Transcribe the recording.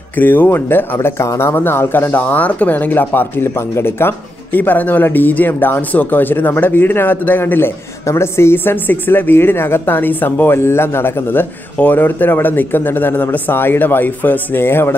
Crew ഉണ്ട്, അവിടെ കാണാമെന്ന ആൾക്കാരുണ്ട്. ആർക്ക് വേണമെങ്കിലും ആ പാർട്ടിയിൽ പങ്കെടുക്കാം. ഈ പറയുന്ന പോലെ DJയും ഡാൻസും ഒക്കെ വെച്ചിട്ട് നമ്മുടെ വീടിനകത്തതേ കണ്ടില്ലേ, നമ്മുടെ സീസൺ 6 വീടിനകത്താണ് ഈ സംഭവം എല്ലാം നടക്കുന്നത്. ഓരോരുത്തരും അവിടെ നിൽക്കുന്നുണ്ട്. തന്നെ നമ്മുടെ സായിയുടെ വൈഫ് സ്നേഹ അവിടെ.